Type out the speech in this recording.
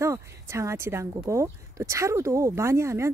장아찌 담그고 또 차로도 많이 하면.